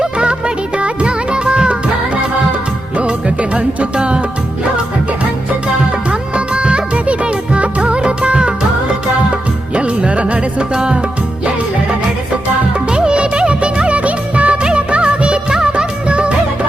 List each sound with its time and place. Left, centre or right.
0.0 s music: right
3.0 s music: right
6.1 s music: right
9.7 s music: right
12.9 s music of bollywood: right